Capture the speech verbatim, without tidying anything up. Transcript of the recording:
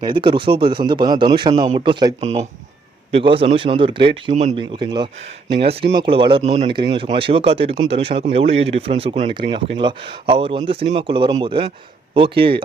எதுக்கு ருசோ பிரதர்ஸ் வந்து பார்த்தீங்கன்னா தனுஷ் அண்ணா மட்டும் செலக்ட் பண்ணோம்? Because Dhanush வந்து ஒரு great human being, ஓகேங்களா? நீங்கள் சினிமாக்குள்ளே வளரணும்னு நினைக்கிறீங்கன்னு வச்சுக்கோங்களேன். சிவகார்த்திகேயனுக்கும் தனுஷனுக்கும் எவ்வளோ ஏஜ் டிஃப்ரென்ஸ் இருக்கும்னு நினைக்கிறீங்க, ஓகேங்களா? அவர் வந்து சினிமாக்குள்ளே வரும்போது ஓகே.